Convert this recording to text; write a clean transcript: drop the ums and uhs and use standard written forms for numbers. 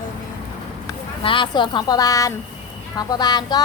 มาส่วนของประบาล ของประบาลก็